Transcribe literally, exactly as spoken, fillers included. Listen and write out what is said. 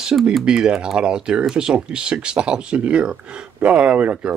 Possibly be that hot out there if it's only six thousand here? Oh, we don't care.